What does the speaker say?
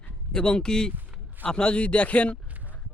এবং কি আপনারা যদি দেখেন।